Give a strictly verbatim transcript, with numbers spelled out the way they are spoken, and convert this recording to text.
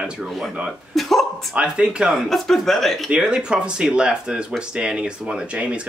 Or whatnot. What? I think um, That's pathetic. The only prophecy left that is withstanding is the one that Jaime's